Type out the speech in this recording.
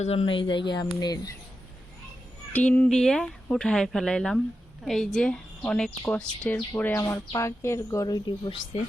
জন্য এই জায়গায় আপনার টিন দিয়ে উঠায় ফেলাইলাম। এই যে অনেক কষ্টের পরে আমার পাকের গরুটি বসছে।